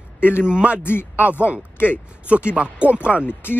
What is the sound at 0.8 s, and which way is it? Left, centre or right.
Speech, left.